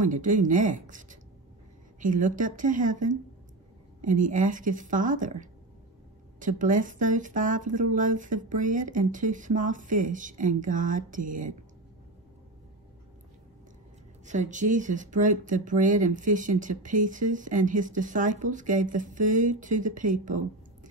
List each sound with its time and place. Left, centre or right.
0.0 s speech: right
14.2 s speech: right